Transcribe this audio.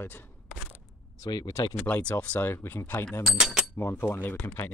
Sweet, we're taking the blades off so we can paint them, and more importantly we can paint